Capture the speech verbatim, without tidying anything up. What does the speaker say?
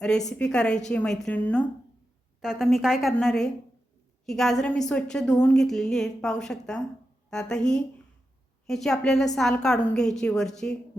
Recipe करायची आहे मैत्रिणींनो. तर आता मी काय करणार आहे, ही गाजरं मी स्वच्छ धुवून घेतलेली आहेत, पाहू शकता. तर आता ही ह्याची आपल्याला साल काढून घ्यायची वरची.